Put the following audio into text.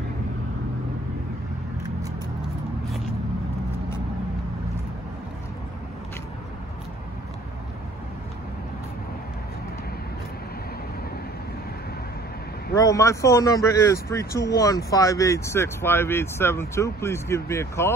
Bro, my phone number is 321-586-5872. Please give me a call.